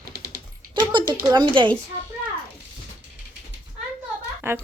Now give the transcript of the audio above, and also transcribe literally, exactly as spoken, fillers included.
টুকু টুকু আমি যাই।